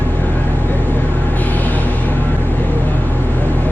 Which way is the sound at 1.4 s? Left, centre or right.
Left.